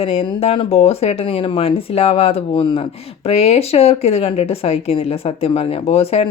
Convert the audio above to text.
എന്താണ് ബോസേട്ടൻ ഇങ്ങനെ മനസ്സിലാവാതെ പോകുന്നതാണ്. പ്രേക്ഷകർക്ക് ഇത് കണ്ടിട്ട് സഹിക്കുന്നില്ല സത്യം പറഞ്ഞാൽ. ബോസേട്ടൻ.